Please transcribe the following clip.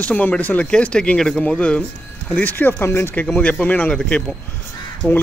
System of மெடிசனில் case taking எடுக்கும்போது அந்த history of complaints கேட்கும்போது எப்போவுமே நாங்கள் அதை கேட்போம். உங்களுக்கு.